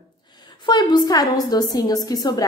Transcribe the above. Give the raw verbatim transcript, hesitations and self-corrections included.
Foi buscar uns docinhos que sobraram.